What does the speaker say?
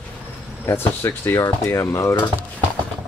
That's a 60 RPM motor.